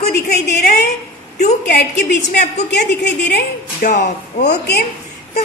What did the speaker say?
दिखाई दे रहा है? टू कैट के बीच में आपको क्या दिखाई दे रहा है? डॉग। ओके, तो।